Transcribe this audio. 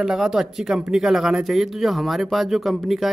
लगा तो अच्छी कंपनी का लगाना चाहिए। तो जो हमारे पास जो कंपनी का